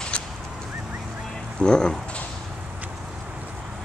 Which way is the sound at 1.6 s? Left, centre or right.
Centre.